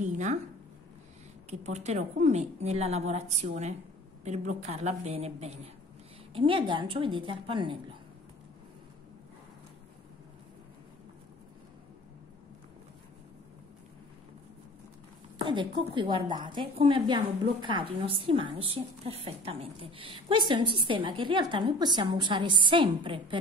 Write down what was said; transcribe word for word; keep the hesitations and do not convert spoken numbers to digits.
Che porterò con me nella lavorazione per bloccarla bene bene, e mi aggancio, vedete, al pannello. Ed ecco qui, guardate come abbiamo bloccato i nostri manici perfettamente. Questo è un sistema che in realtà noi possiamo usare sempre per